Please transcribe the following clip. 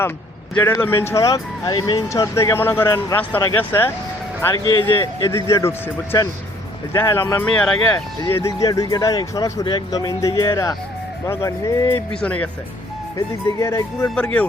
যেটা হলো মেইন সড়ক, আর এই মেইন সড়ক থেকে মনে করেন রাস্তাটা গেছে আর কি, এই যে এদিক দিয়ে ঢুকছে, বুঝছেন? দেখাইলাম না মেয়ের আগে, এই যে এদিক দিয়ে ঢুকে ডাইরেক্ট সরাসরি একদম এদিকে এরা মনে করেন হে পিছনে গেছে, এদিক দিয়ে এরা কুড়ের পর গিয়ে।